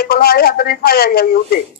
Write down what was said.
11 46 අයියේ උදේ.